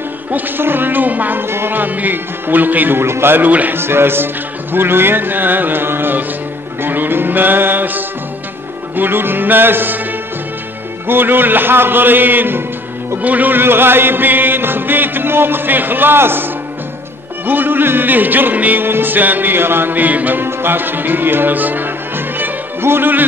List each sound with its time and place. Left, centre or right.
0.3 s music: right
1.4 s music: right
3.0 s music: right
3.4 s music: right
3.7 s music: right
11.1 s music: right
17.5 s music: right
20.4 s speech: right